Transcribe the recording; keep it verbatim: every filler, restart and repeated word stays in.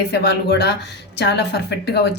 చేసే వాళ్ళు కూడా చాలా పర్ఫెక్ట్గా వచ్చి.